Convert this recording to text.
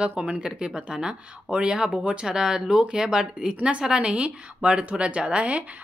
Comment करके बताना। और यहाँ बहुत सारा लोग है, बट इतना सारा नहीं, बट थोड़ा ज़्यादा है।